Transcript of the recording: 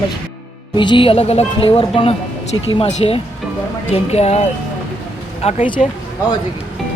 બીજી અલગ અલગ ફ્લેવર પણ ચીકીમાં છે, જેમ કે આ કઈ છે?